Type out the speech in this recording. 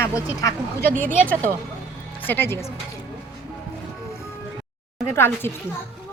বলছি ঠাকুর পুজো দিয়ে দিয়েছো তো, সেটাই জিজ্ঞেস করছি। আমাকে একটু আলু চিপস দিন।